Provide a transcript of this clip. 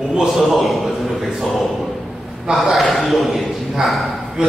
不过测厚仪本身就可以测厚度了。那再来就是用眼睛看，因为。